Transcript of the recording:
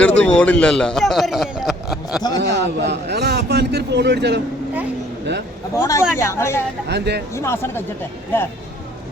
അടുത്ത് ഫോണില്ലല്ലോ. എടാ, അപ്പൊ എനിക്കൊരു ഫോൺ മേടിച്ചാലോ? ഫോണായിട്ടില്ല. അതെന്തേ? ഈ മാസം കഴിച്ചട്ടെ അല്ലേ?